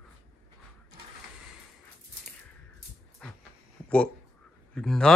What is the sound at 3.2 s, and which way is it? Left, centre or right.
Dog, centre.